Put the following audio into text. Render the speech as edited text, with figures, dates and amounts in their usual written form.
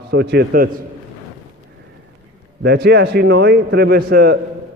societății. De aceea și noi trebuie să